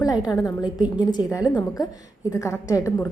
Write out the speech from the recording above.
സിമ്പിളായിട്ടാണ് നമ്മളിപ്പോൾ ഇങ്ങനെ ചെയ്താലും നമുക്ക് ഇത് കറക്റ്റായിട്ട്.